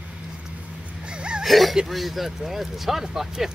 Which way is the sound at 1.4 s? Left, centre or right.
Centre.